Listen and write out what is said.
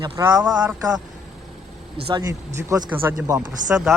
Права арка і задні дві коцки на задній бампер. Все далі.